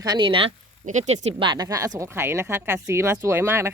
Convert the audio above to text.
คะนี่นะนี่ก็70 บาทนะคะอสงไขยนะคะกัดสีมาสวยมากนะคะ